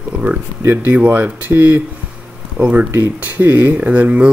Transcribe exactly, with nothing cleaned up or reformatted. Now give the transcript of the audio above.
over yeah, dy of t over dt, and then move.